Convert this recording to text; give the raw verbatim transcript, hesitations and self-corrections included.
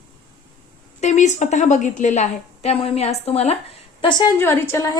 ते मी स्वतः बघितलेलं आहे. त्यामुळे मी आज तुम्हाला तशा ज्वारीच्या.